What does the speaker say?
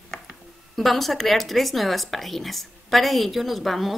Vamos a crear tres nuevas páginas. Para ello nos vamos